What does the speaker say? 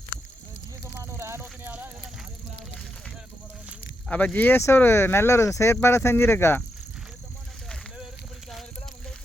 ஒரு ஆலோசனையால. அப்போ ஜிஎஸ் ஒரு நல்ல ஒரு செயற்பாடை செஞ்சிருக்கா. சில பேருக்கு பிடிக்காம இருக்கலாம்.